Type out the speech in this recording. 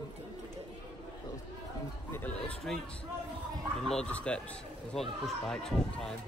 Little streets and loads of steps. There's loads of push bikes all the time.